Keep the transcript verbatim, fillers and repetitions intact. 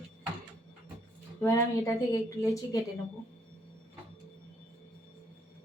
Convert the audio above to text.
এবার আমি এটা থেকে একটু লেচি কেটে নেব।